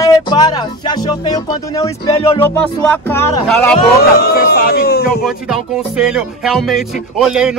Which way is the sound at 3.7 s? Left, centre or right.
Left.